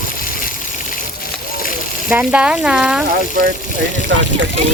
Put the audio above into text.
Dandan na. Albert, ayun yung Saskatoon.